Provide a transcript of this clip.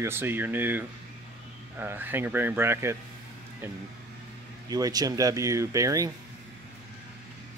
You'll see your new hanger bearing bracket and UHMW bearing.